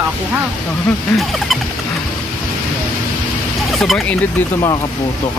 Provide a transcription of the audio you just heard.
Ako ha. Sobrang init dito mga kaputo.